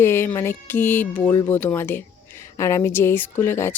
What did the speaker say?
মানে কি বলবো তোমাদের। আর আমি যে স্কুলে কাজ